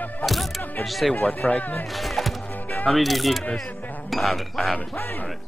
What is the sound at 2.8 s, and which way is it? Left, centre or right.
Speech, centre.